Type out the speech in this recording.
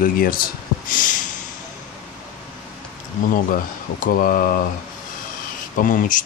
ГГц. Много, около, по-моему,